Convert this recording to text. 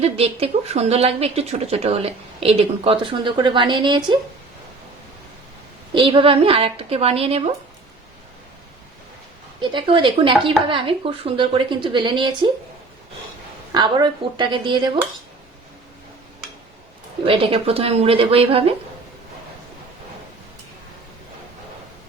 দেখতে খুব সুন্দর লাগবে একটু ছোট ছোট হলে। এই দেখুন কত সুন্দর করে বানিয়ে নিয়েছি। এইভাবে আমি আর একটাকে বানিয়ে নেব। এটাকেও দেখুন একইভাবে আমি খুব সুন্দর করে কিন্তু বেলে নিয়েছি। আবার ওই পুরটাকে দিয়ে দেব। এটাকে প্রথমে মুড়ে দেবো এইভাবে।